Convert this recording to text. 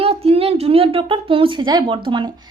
তিনজন junior doctor পৌঁছে যায় বর্ধমানে।